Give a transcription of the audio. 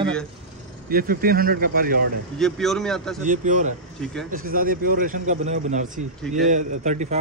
ये 1500 का पर यार्ड है। ये प्योर में आता है सर? ये प्योर है। ठीक है। इसके साथ ये प्योर रेशम का बना हुआ बनारसी। ठीक है। ये 35।